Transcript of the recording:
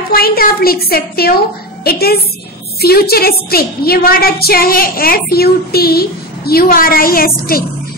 Point आप लिख सकते हो, it is futuristic. ये वर्ड अच्छा है, FUTURISTIC।